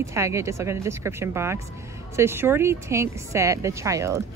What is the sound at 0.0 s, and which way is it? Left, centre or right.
A woman's voice, centre.